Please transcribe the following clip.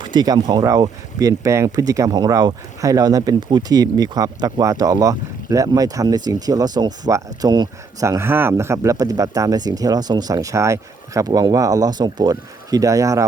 พฤติกรรมของเราเปลี่ยนแปลงพฤติกรรมของเรา ให้เรานั้นเป็นผู้ที่มีความตักวาต่ออัลลอฮ์และไม่ทำในสิ่งที่อัลลอฮ์ทรงสั่งห้ามนะครับและปฏิบัติตามในสิ่งที่อัลลอฮ์ทรงสั่งใช้นะครับหวังว่าอัลลอฮ์ทรงโปรดฮิดายะห์เรา